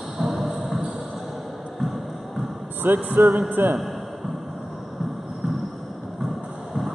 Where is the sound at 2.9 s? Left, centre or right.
Right.